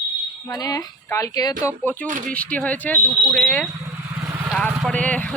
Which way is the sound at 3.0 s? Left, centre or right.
Right.